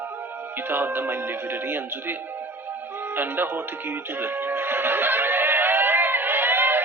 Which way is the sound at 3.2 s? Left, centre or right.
Right.